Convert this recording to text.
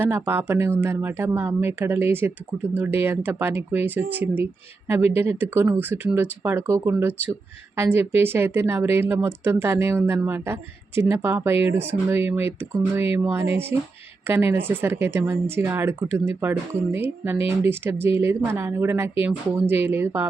నా పాపనే ఉందనమాట. మా అమ్మ ఎక్కడ లేచి ఎత్తుకుంటుందో, డే అంతా పనికి పోయేసి వచ్చింది, నా బిడ్డను ఎత్తుకొని కూర్చుంటుండొచ్చు, పడుకోకుండొచ్చు అని చెప్పేసి అయితే నా బ్రెయిన్లో మొత్తం తనే ఉందనమాట. చిన్న పాప ఏడుస్తుందో ఏమో, ఎత్తుకుందో ఏమో అనేసి. కానీ నేను వచ్చేసరికి అయితే మంచిగా ఆడుకుంటుంది, పడుకుంది. నన్ను ఏం డిస్టర్బ్ చేయలేదు. మా నాన్న కూడా నాకు ఏం ఫోన్ చేయలేదు. పాప.